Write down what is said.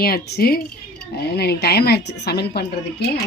ஆச்சு. எனக்கு டைம் ஆயிடுச்சு சமையல் பண்ணுறதுக்கே.